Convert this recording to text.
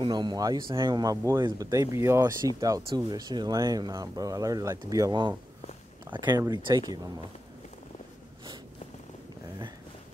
No more. I used to hang with my boys, but they be all sheeped out too. That shit lame now, bro. I learned to like to be alone. I can't really take it no more. Man.